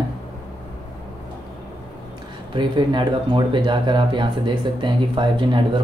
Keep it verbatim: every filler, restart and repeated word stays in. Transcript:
Prepaid network mode पे जाकर आप यहाँ से देख सकते हैं कि five G network.